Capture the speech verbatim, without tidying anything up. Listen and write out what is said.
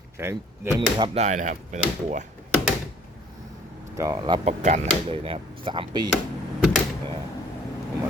ใช้ใช้มือพับได้นะครับ ไม่ต้องกลัว ก็รับประกันให้เลยนะครับสามปี นะ ผม